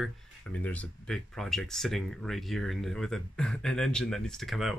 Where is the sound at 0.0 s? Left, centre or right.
Centre.